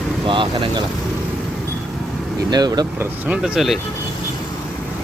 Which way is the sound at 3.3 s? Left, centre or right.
Centre.